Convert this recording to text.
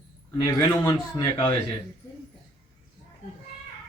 અને વેનોમન સ્નેક આવે છે.